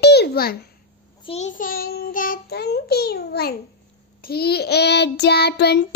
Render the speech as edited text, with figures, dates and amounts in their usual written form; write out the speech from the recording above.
21. 3 7 are 21. 3 8 are 20.